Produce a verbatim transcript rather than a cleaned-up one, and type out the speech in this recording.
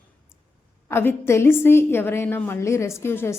అవి తెలిసి ఎవరైనా మళ్ళీ రెస్క్యూ చేస్తే.